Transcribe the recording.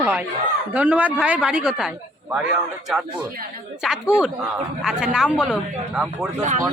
হয়। ধন্যবাদ ভাই। বাড়ি কোথায়? বাড়ি আমাদের চাঁদপুর। চাঁদপুর। আচ্ছা, নাম বলো। নাম পরিতোষ।